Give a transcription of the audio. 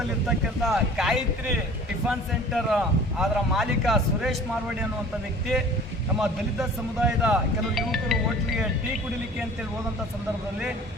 ಇರ್ತಕ್ಕಂಥ Gayatri tiffin centre ಅದರ ಮಾಲೀಕ ಸುರೇಶ್ ಮಾರ್ವಾಡಿ ಅನ್ನುವಂಥ ವ್ಯಕ್ತಿ ನಮ್ಮ ದಲಿತ ಸಮುದಾಯದ ಕೆಲವು ಯುವಕರು ಹೋಟ್ಲಿಗೆ ಟೀ ಕುಡಿಲಿಕ್ಕೆ ಅಂತೇಳಿ ಹೋದಂಥ ಸಂದರ್ಭದಲ್ಲಿ.